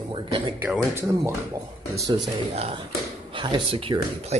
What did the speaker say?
And we're going to go into the marble. This is a high security place.